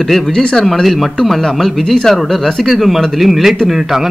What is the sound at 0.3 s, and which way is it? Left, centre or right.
Speech, centre.